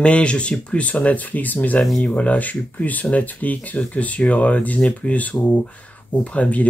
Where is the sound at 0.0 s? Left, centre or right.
Left.